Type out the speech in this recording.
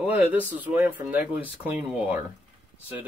Hello, this is William from Negley's Clean Water. So